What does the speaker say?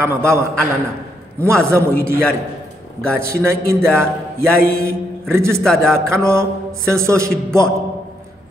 Kama bawan Allah na Mu'azzamu Idi Yari, ga shi nan inda ya yi rijista da Kano Censorship Board.